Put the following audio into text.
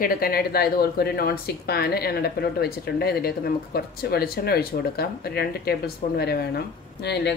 എടുക്കാനായിട്ട് ഇതുപോലൊരു non stick PAN ഞാൻ അടുപ്പിലോട്ട് വെച്ചിട്ടുണ്ട്. ഇതിലേക്ക് നമുക്ക് കുറച്ച് വെളിച്ചെണ്ണ ഒഴിച്ചു കൊടുക്കാം. ഒരു 2 ടേബിൾ സ്പൂൺ വരെ വേണം. ഞാൻ ഇതിലേക്ക്